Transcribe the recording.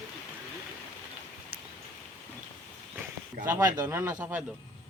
সাফাই দাও, না না সাফাই দাও।